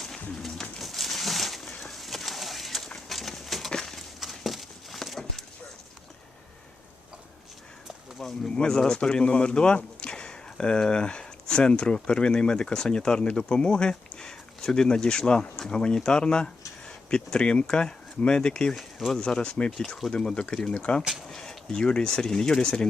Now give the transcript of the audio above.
Ми зараз амбулаторії номер 2 Центру первинної медико-санітарної допомоги. Сюди надійшла гуманітарна підтримка медиків. От зараз ми підходимо до керівника Юлії Сергіївни. Юлія Сергіївна,